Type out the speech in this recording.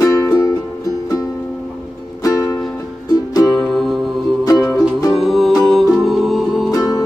(no speech)